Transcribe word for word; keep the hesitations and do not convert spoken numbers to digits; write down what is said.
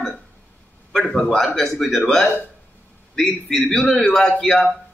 But भगवान को ऐसी कोई जरूरत, लेकिन फिर भी उन्होंने विवाह किया।